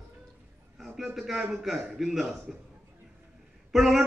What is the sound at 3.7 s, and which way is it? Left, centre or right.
Speech, centre.